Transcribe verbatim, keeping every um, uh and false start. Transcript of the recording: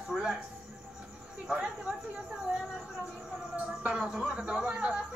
Relax. Si quiere el divorcio, yo se lo voy a dar, pero a mi hijo no me lo va a Te lo aseguro que te lo voy a quitar.